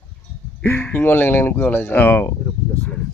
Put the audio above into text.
শিঙৰ লেং লেংকৈ ওলাই যায়।